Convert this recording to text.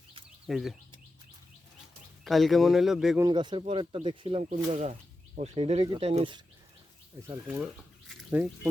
এই যে কালকে মনে হলো বেগুন গাছের পর একটা দেখছিলাম কোন জায়গা, ও সেইটারে কি টেনিস। এই চাল কুমড়ো। এই।